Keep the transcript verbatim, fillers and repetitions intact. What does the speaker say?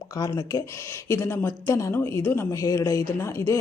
ಕಾರಣಕ್ಕೆ ಇದನ್ನು ಮತ್ತೆ ನಾನು ಇದು ನಮ್ಮ ಹೇರ್ ಡೈ ಇದನ್ನು ಇದೇ.